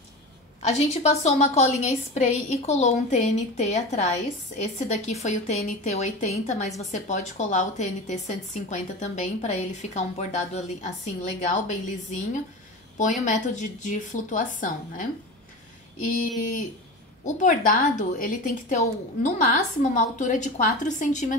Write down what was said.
A gente passou uma colinha spray e colou um TNT atrás. Esse daqui foi o TNT 80, mas você pode colar o TNT 150 também, para ele ficar um bordado ali, assim, legal, bem lisinho. Põe o método de flutuação, né? E o bordado, ele tem que ter no máximo uma altura de 4 cm.